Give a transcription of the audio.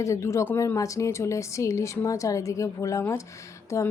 দু রকমের মাছ নিয়ে চলে এসেছে, ইলিশ মাছ আর এদিকে ভোলা মাছ। তো আমি।